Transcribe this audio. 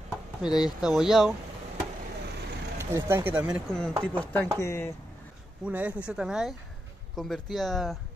Mira, ahí está bollado. El estanque también es como un tipo estanque, una FZ NAE convertida.